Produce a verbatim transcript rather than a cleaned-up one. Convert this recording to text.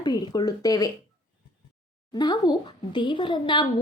ಬೇಡಿಕೊಳ್ಳುತ್ತೇವೆ. ನಾವು ದೇವರನ್ನ.